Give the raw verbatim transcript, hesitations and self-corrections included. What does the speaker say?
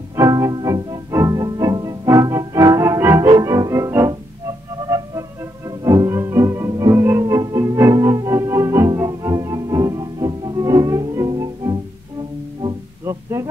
Doce.